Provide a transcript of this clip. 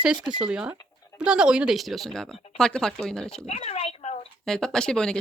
Ses kısılıyor. Buradan da oyunu değiştiriyorsun galiba. Farklı farklı oyunlar açılıyor. Evet, bak başka bir oyuna.